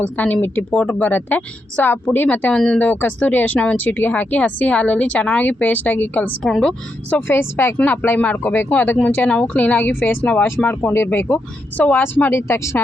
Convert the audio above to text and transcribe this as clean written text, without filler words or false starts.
Multani ಮಿಟ್ಟಿ powder ಬರುತ್ತೆ. So ಆ ಪುಡಿ ಮತ್ತು ಒಂದೊಂದು ಕಸ್ತೂರಿ ಅರಿಶಿನ ಒಂದು ಚಿಟಿಕೆ ಹಾಕಿ ಹಸಿ ಹಾಲಲ್ಲಿ ಚೆನ್ನಾಗಿ ಪೇಸ್ಟಾಗಿ ಕಲಿಸ್ಕೊಂಡು ಸೊ ಫೇಸ್ ಪ್ಯಾಕ್ನ ಅಪ್ಲೈ ಮಾಡ್ಕೋಬೇಕು. ಅದಕ್ಕೆ ಮುಂಚೆ ನಾವು ಕ್ಲೀನಾಗಿ ಫೇಸ್ನ ವಾಶ್ ಮಾಡ್ಕೊಂಡಿರಬೇಕು. ಸೊ ವಾಶ್ ಮಾಡಿದ ತಕ್ಷಣ.